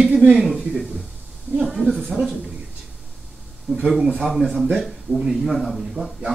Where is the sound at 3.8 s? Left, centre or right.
Centre.